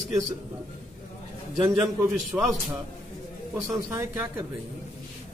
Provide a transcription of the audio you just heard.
जन जन को विश्वास था, वो संस्थाएं क्या कर रही हैं?